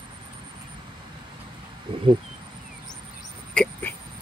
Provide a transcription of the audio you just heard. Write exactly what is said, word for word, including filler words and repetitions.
Okay.